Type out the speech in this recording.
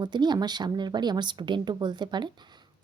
মতনই আমার সামনের বাড়ি, আমার স্টুডেন্টও বলতে পারেন।